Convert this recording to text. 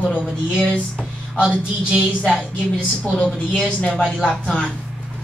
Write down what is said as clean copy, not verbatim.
Over the years, all the DJs that give me the support over the years, and everybody locked on.